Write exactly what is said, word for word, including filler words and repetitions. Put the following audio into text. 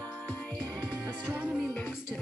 Astronomy looks to